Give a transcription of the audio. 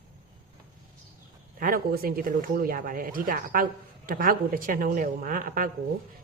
ဒါတော့ကိုအဆင်ပြေတယ်လို့ထိုးလို့ရပါတယ်အဓိကအပေါက်တစ်ပေါက်ကိုတစ်ချက်နှုံးတဲ့ဟိုမှာအပေါက်ကို။